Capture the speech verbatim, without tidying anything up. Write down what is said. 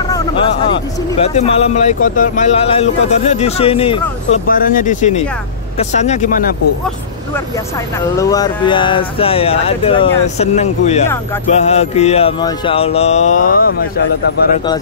enam belas hari di sini. Berarti malam Lailatul Qadar, Lailatul Qadarnya di sini, Lebarannya di sini. Ya. Kesannya gimana, Bu? Wah, luar biasa enak. Luar ya. Biasa ya. Aduh, seneng Bu ya. Ya, bahagia, Masya Allah, Masya Allah, tabarakallah.